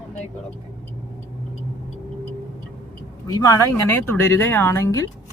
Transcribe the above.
ഈ മഴ ഇങ്ങനെ തുടരുകയാണെങ്കിൽ.